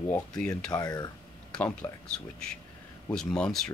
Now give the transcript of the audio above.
Walked the entire complex, which was monstrous.